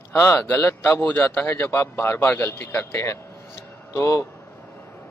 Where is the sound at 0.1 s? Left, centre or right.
Left.